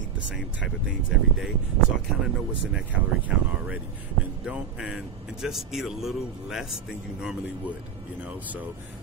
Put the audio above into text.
Eat the same type of things every day, so I kind of know what's in that calorie count already. And just eat a little less than you normally would, you know. So.